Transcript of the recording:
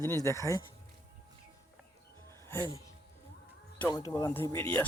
জিনিস দেখাই, এই টমেটো বাগান থেকে বেরিয়ে।